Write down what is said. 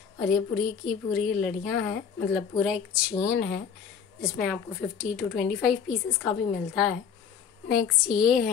और ये पूरी की पूरी लड़ियाँ हैं, मतलब पूरा एक चेन है जिसमें आपको 50 to 25 pieces का भी मिलता है। नेक्स्ट ये है।